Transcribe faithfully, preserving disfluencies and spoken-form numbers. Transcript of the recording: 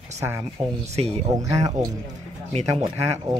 สามองค์สี่องค์ห้าองค์ มีทั้งหมดห้าองค์